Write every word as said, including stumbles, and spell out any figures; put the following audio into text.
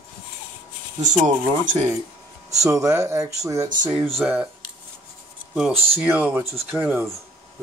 This will rotate. So that actually, that saves that little seal, which is kind of